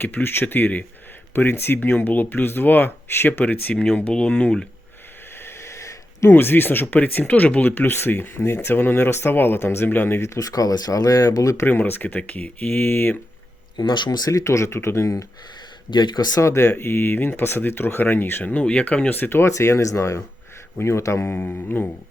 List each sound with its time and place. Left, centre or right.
0.0 s speech: left
5.5 s a sound: left
6.3 s speech: left
10.2 s speech: left
11.6 s speech: left
14.2 s speech: left
16.4 s speech: left
18.5 s speech: centre; by 19.5 s left
19.5 s speech: left
21.2 s speech: left